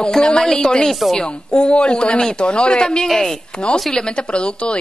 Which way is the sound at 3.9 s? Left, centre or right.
Left.